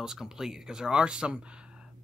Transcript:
Complete, because there are some